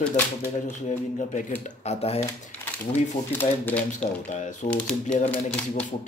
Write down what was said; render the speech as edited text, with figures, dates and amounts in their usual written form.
10 रुपये का जो सोयाबीन का पैकेट आता है वही 45 ग्राम्स का होता है। सो सिंपली अगर मैंने किसी को 40